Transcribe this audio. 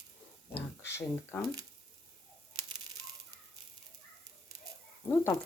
Так, шинка. Ну, там.